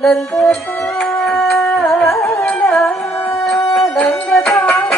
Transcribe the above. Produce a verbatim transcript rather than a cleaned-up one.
Nandapala Nandapala.